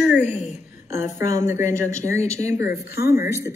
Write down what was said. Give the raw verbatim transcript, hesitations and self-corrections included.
Uh, from the Grand Junction Area Chamber of Commerce. The